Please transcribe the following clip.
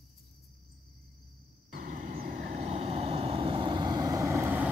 (no speech)